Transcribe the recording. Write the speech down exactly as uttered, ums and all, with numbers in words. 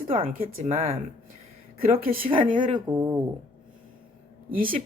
않겠지만 그렇게 시간이 흐르고 이십.